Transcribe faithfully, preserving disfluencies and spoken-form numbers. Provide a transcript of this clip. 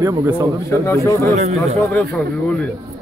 მოგესალმებით. ნაშუა დღეს ვარ მიღულია.